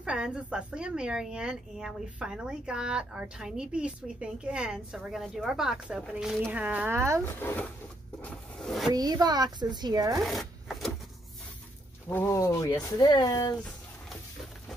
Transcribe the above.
Friends, it's Leslie and Marian, and we finally got our tiny beast, we think, in. So we're going to do our box opening. We have 3 boxes here. Oh, yes it is.